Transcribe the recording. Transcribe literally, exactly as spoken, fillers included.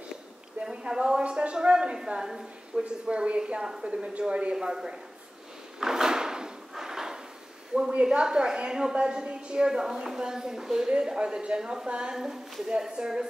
Then we have all our special revenue funds, which is where we account for the majority of our grants. When we adopt our annual budget each year, the only funds included are the general fund, the debt service